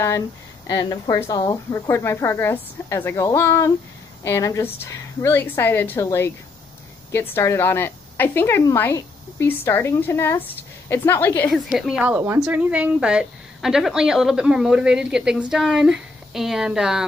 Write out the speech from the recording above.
Done. And of course I'll record my progress as I go along, and I'm just really excited to like get started on it. I think I might be starting to nest. It's not like it has hit me all at once or anything, but I'm definitely a little bit more motivated to get things done, and